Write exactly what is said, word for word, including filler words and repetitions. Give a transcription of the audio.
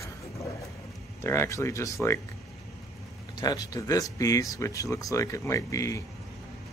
They're actually just like attached to this piece, which looks like it might be.